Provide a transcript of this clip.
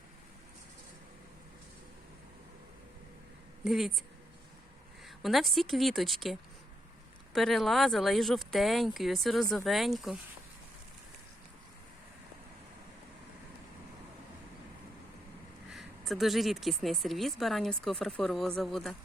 Дивіться. Вона всі квіточки перелазила і жовтеньку, і ось розовеньку. Це дуже рідкісний сервіз Баранівського фарфорового заводу.